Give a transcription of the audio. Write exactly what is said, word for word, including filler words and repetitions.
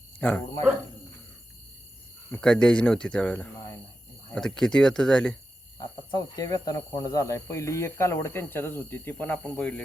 हां. कालवड मागितली. मग काय द्यायची नव्हती त्यावेळेला? नाही नाही नाही. आता किती वेळ झाले? आता चौथ्या वेतानं खोंड झालाय. पहिली एक कालवड त्यांच्यातच होती, ती पण आपण बघितली.